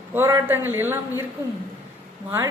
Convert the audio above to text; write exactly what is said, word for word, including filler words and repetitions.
போராட்டங்கள் எல்லாம் இருக்கும். வாழ்.